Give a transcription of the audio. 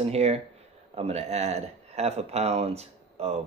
In here, I'm going to add half a pound of